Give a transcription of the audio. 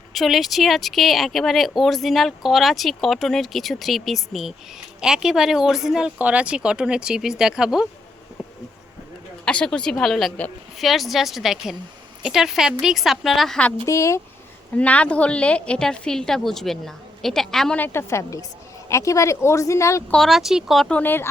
চলে এসেছি আজকে একেবারে অরিজিনাল করাচি কটনের কিছু থ্রি পিস নিয়ে। একেবারে অরিজিনাল করাচি কটনের থ্রি পিস দেখাবো, আশা করছি ভালো লাগবে। ফার্স্ট জাস্ট দেখেন, এটার ফ্যাব্রিক্স আপনারা হাত দিয়ে না ধরলে এটার ফিলটা বুঝবেন না। এটা এমন একটা ফ্যাব্রিক্স, একেবারে অরিজিনাল করাচি কটনের।